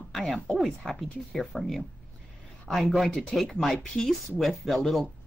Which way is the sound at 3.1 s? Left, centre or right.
Centre.